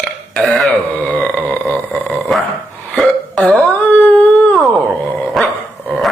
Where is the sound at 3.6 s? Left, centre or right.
Left.